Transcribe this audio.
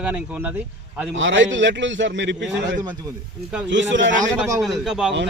ఇంకా ఉన్నది. అది ఆ రైతులు ఎట్లుంది సార్ మీరు ఇప్పించిన? రైతులు మంచిగా ఉంది. ఇంకా చూస్తున్నారా? ఇంకా బాగుంది.